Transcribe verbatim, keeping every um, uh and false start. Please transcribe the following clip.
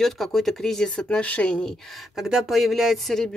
Идет какой-то кризис отношений. Когда появляется ребенок,